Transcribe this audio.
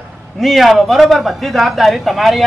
નહીં આવે, બરોબર? બધી જવાબદારી તમારી.